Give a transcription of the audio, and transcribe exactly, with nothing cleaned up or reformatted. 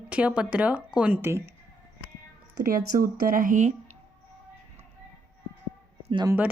मुख्य पत्र कोणते? तर याचं उत्तर आहे नंबर.